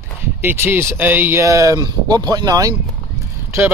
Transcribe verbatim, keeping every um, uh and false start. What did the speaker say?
It is a um, one point nine turbo.